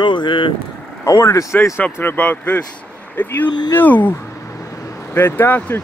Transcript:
Here. I wanted to say something about this. If you knew that Dr.